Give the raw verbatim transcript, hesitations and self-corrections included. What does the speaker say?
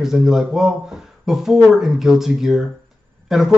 Then you're like, well, before in Guilty Gear, and of course.